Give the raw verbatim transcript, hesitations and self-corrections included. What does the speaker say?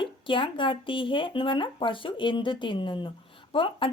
ക്യാ ഖാത്തി ഹെ എന്ന് പറഞ്ഞാൽ പശു എന്തു തിന്നുന്നു. അപ്പോൾ അത്.